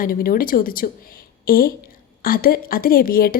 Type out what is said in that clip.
അനുവിനോട് ചോദിച്ചു. അത് രവിയേട്ടൻ.